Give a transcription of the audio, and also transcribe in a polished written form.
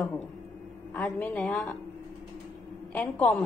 हो। आज मैं नया एंड कॉमन।